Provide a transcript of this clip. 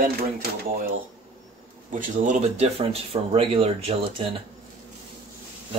Then bring to a boil, which is a little bit different from regular gelatin.